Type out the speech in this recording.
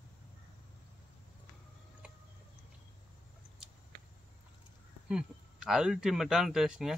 அல்டிமேட்டான டேஸ்ட்டுங்க.